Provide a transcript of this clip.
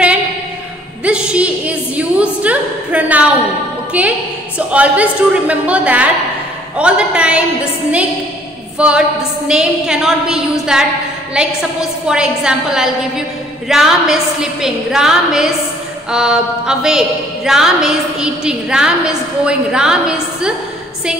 This she is used pronoun. Okay, so always do remember that all the time this nick word, this name cannot be used that, like suppose for example I'll give you, Ram is sleeping, Ram is awake, Ram is eating, Ram is going, Ram is singing.